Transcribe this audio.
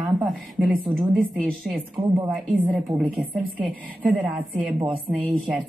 Kampa bili su džudisti iz 6 klubova iz Republike Srpske, Federacije Bosne i Hercegovine.